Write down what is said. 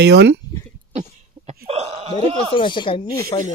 Lion. Director sasa unacheka nini funny?